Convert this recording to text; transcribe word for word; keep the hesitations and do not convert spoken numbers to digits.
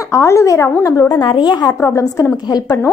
ஆலுவேராவும் நம்மளோட நிறைய ஹேர் ப்ராப்ளம்ஸ்க்கு நமக்கு ஹெல்ப் பண்ணும்.